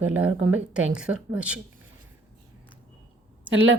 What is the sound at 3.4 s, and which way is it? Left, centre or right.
Speech, right.